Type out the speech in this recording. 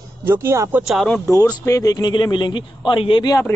जो कि आपको चारों डोर्स पे देखने के लिए मिलेंगी। और ये भी आप।